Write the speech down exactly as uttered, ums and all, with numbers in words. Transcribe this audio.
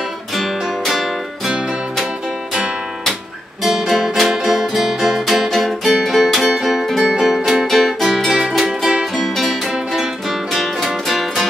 (no speech)